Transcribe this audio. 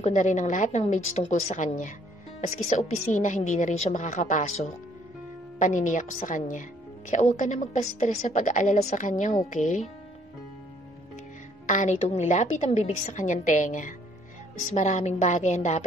Ko na rin ang lahat ng maids tungkol sa kanya. Maski sa opisina, hindi na rin siya makakapasok. Paniniyak ko sa kanya. Kaya huwag ka na magpa-stress sa pag-aalala sa kanya, okay? Anitong nilapit ang bibig sa kanyang tenga. Mas maraming bagay ang dapat